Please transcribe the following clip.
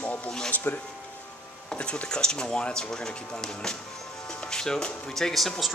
Small bullnose, but it's what the customer wanted, so we're going to keep on doing it. So we take a simple